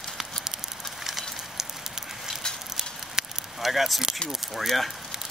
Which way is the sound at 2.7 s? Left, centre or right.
Centre.